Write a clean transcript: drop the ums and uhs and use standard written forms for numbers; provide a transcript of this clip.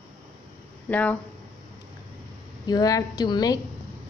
Now you have to make